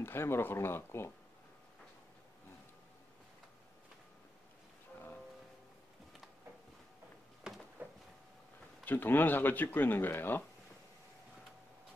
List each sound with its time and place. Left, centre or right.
0.0 s speech: left
7.8 s a sound: centre
8.8 s speech: left